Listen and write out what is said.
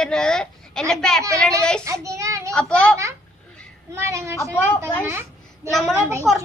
വരുന്നത് എന്റെ പേപ്പറാണ് ഗൈസ്. അപ്പോ നമ്മളപ്പോ കുറച്ച്.